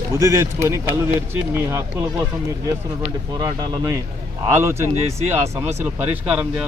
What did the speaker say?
బుద్ధి తెచ్చుకొని కళ్ళు తెరిచి మీ హక్కుల కోసం మీరు చేస్తున్నటువంటి పోరాటాలను ఆలోచన చేసి ఆ సమస్యలు పరిష్కారం చేయాలి.